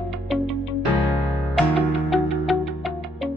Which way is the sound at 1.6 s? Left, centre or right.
Centre.